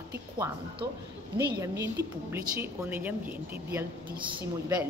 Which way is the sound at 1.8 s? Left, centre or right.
Centre.